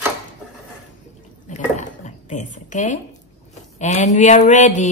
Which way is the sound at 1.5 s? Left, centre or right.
Left.